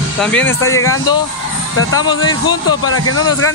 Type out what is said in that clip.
También está llegando. Tratamos de ir juntos para que no nos gane.